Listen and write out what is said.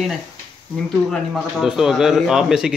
दोस्तों अगर आप में से।